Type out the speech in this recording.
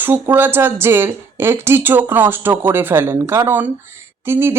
শুক্রাচার্যের একটি চোখ নষ্ট করে ফেলেন, কারণ তিনি।